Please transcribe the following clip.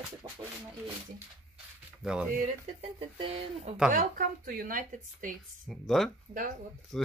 Похоже на EAD. Да ладно. Welcome to United States. Да? Да, вот.